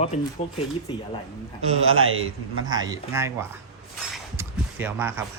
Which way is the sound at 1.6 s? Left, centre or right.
Right.